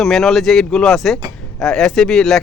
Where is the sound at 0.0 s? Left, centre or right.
Centre.